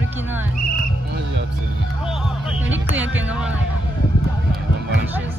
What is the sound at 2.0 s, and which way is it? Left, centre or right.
Music, centre.